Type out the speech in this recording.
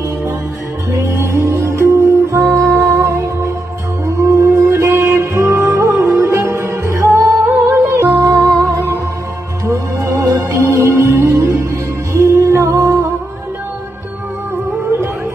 মৃদুবায় ফুলে ফুলে ঢলে। তো তিনি হিল্লোল তুলে।